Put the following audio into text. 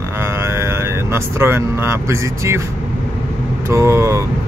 настроен на позитив, то